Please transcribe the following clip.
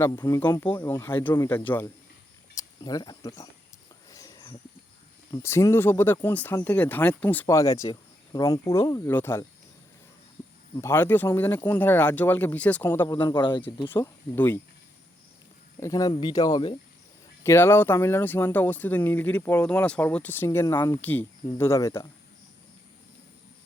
ভূমিকম্প এবং হাইড্রোমিটার জলের আর্দ্রতা। সিন্ধু সভ্যতার কোন স্থান থেকে ধানের তুষ পাওয়া গেছে? রংপুর ও লোথাল। ভারতীয় সংবিধানে কোন ধারায় রাজ্যপালকে বিশেষ ক্ষমতা প্রদান করা হয়েছে? 202। এখানে বিটা হবে। কেরালা ও তামিলনাড়ু সীমান্তে অবস্থিত নীলগিরি পর্বতমালা সর্বোচ্চ শৃঙ্গের নাম কি? দোদাবেতা।